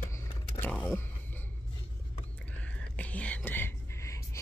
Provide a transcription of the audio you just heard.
Oh. And